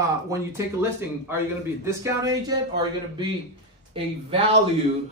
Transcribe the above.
When you take a listing, are you going to be a discount agent or are you going to be a valued?